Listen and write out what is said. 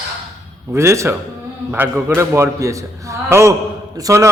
বুঝেছো? ভাগ্য করে বর পেয়েছে। হো শোনো।